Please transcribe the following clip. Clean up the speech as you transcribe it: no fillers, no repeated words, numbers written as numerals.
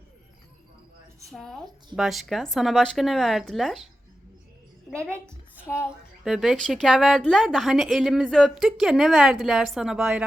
Çek. Başka? Sana başka ne verdiler? Bebek çek. Bebek şeker verdiler de hani elimizi öptük ya, ne verdiler sana bayram?